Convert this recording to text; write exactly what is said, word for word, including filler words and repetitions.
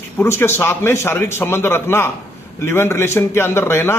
पुरुष के साथ में शारीरिक संबंध रखना, live in relation के अंदर रहना।